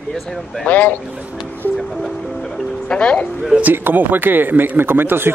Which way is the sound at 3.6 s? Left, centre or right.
Right.